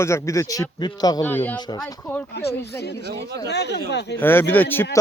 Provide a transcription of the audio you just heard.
Olacak bir de çip mip takılıyormuş artık. Ay korkuyor o yüzden girmeye çalışıyor. He, bir de çip.